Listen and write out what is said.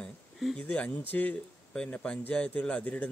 ഇത് 5 പിന്നെ പഞ്ചായത്തുകൾ അതിരിടുന്ന.